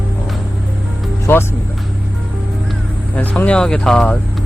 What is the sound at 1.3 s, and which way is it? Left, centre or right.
Speech, left.